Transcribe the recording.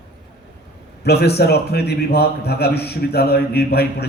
Professor, অর্থনীতি বিভাগ, ঢাকা বিশ্ববিদ্যালয়, নির্বাহী।